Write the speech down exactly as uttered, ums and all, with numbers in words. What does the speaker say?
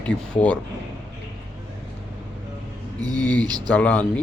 Four ఈ స్థలాన్ని.